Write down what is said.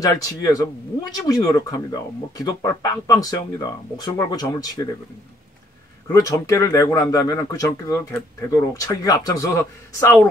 잘 치기 위해서 무지무지 노력합니다. 뭐 기도발 빵빵 세웁니다. 목숨 걸고 점을 치게 되거든요. 그리고 점괘를 내고 난 다음에는 그 점괘도 되도록 자기가 앞장서서 싸우러.